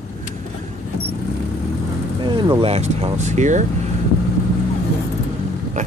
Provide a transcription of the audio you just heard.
And the last house here. I